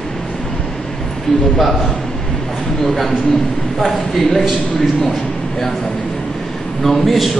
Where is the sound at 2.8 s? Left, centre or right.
Centre.